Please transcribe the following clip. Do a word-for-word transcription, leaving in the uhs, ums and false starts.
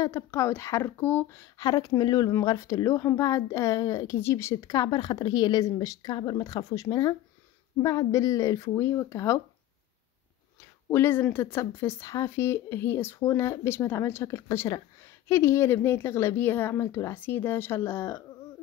تبقاو تحركوا. حركت من الأول بمغرفه اللوح، ومن بعد آه كي تجي باش تكعبر، خاطر هي لازم باش تكعبر ما تخافوش منها. بعد بال fouet وكهو، ولازم تتصب في الصحافي هي سخونة باش ما تعملش هاك القشرة. هذه هي البنات الأغلبية عملتوا العصيده، ان شاء الله.